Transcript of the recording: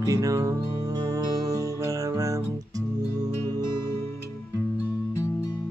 Sukhino bhavantu.